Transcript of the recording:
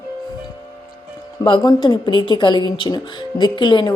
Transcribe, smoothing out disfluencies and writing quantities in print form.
భగవంతుని ప్రీతి కలిగించును. దిక్కులేని.